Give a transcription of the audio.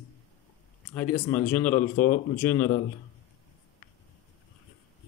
هيدي اسمها ال general.